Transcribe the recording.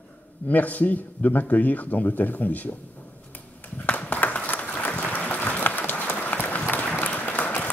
Merci de m'accueillir dans de telles conditions.